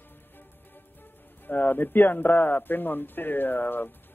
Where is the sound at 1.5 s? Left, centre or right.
Left.